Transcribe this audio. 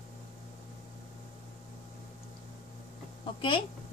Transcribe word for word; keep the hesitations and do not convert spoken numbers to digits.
¿Ok?